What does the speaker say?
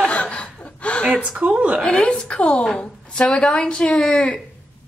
It's cool though. It is cool. So we're going to